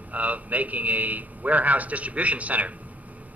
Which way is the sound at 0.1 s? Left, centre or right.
Right.